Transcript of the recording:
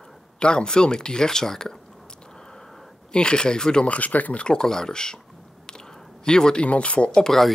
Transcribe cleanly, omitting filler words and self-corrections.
Daarom film ik die rechtszaken. Ingegeven door mijn gesprekken met klokkenluiders. Hier wordt iemand voor opruiing.